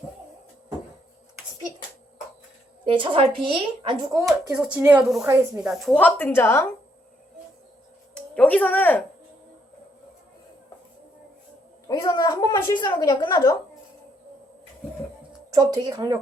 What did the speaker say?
네, 자살피 안 죽고 계속 진행하도록 하겠습니다. 조합 등장. 여기서는 한 번만 실수하면 그냥 끝나죠. 조합 되게 강력.